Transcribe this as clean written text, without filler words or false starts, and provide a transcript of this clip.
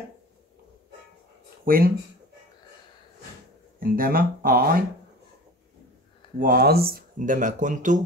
When عندما، I was عندما كنت.